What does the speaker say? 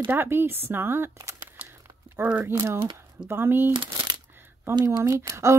Could that be snot? Or, you know, vommy, wommy? Oh,